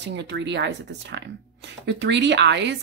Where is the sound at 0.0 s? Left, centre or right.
Right.